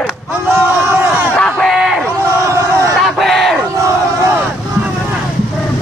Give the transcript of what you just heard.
Takbir! Takbir!